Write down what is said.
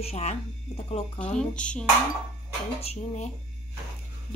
Já, vou tá colocando. Quentinho. Quentinho, né?